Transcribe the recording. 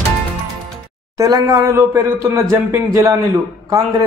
తెలంగాణలో పెరుగుతున్న జంపింగ్ జిలానీలు. కాంగ్రెస్.